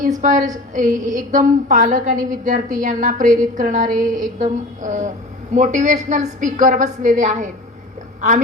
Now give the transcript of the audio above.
Inspire, एकदम पालक आणि विद्यार्थी यांना प्रेरित करणारे एकदम मोटिवेशनल स्पीकर बसलेले आहेत. आम्ही.